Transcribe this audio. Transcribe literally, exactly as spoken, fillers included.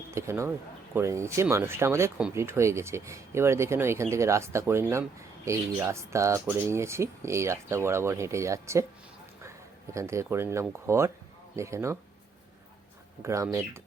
দেখে নাও, করে নিয়েছি, মানুষটা আমাদের কমপ্লিট হয়ে গেছে। এবারে দেখে নাও, এখান থেকে রাস্তা করে নিলাম, এই রাস্তা করে নিয়েছি, এই রাস্তা বরাবর হেঁটে যাচ্ছে। এখান থেকে করে নিলাম ঘর। দেখে নাও গ্রামের।